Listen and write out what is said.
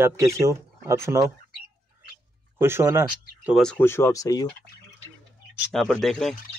आप कैसे हो? आप सुनाओ, खुश हो ना? तो बस खुश हो, आप सही हो। यहाँ पर देख रहे हैं।